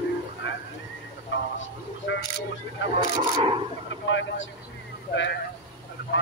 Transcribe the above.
And in the past, but also, of course, the camaraderie of the pilots who flew there and the